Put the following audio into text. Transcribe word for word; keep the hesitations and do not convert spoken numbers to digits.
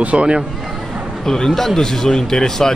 Ausonia? Allora, intanto si sono interessati.